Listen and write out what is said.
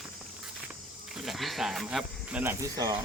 นี่หลังที่สามครับนั่นหลังที่สอง